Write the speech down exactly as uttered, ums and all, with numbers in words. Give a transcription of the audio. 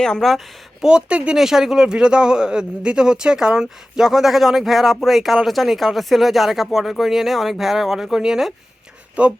আমরা প্রত্যেক দিন এই শাড়িগুলোর ভিডিও দেওয়া হ- দিতে হচ্ছে, কারণ যখন দেখা যায় অনেক ভাইয়ারা আপুরা এই কালারটা চান, এই কালারটা সেল হয়ে যায়, আরেক আপু অর্ডার করে নিয়ে নেয়, অনেক ভাইয়ারা অর্ডার করে নিয়ে নেয়। তো।